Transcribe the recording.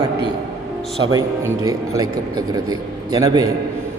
சபை என்று அழைக்கப்படுகிறது. எனவே.